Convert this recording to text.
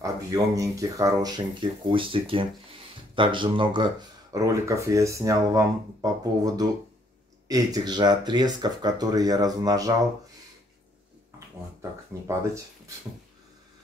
Объемненькие, хорошенькие кустики. Также много роликов я снял вам по поводу этих же отрезков, которые я размножал. Вот так, не падать.